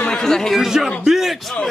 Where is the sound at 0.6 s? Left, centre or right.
Centre.